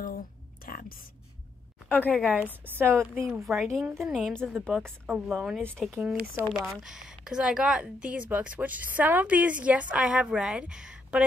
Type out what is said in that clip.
Little tabs. Okay guys, so the writing the names of the books alone is taking me so long because I got these books, which some of these, yes, I have read, but